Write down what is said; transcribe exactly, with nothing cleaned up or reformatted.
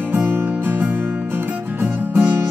(no speech)